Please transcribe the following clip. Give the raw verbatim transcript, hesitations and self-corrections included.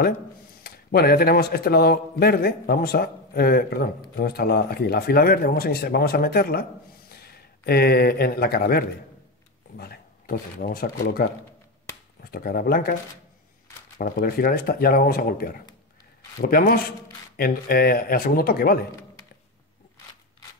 ¿Vale? Bueno, ya tenemos este lado verde, vamos a... Eh, perdón, ¿dónde está la? Aquí, la fila verde, vamos a, vamos a meterla eh, en la cara verde. Vale, entonces vamos a colocar nuestra cara blanca para poder girar esta y ahora vamos a golpear. Golpeamos en, eh, el segundo toque, ¿vale?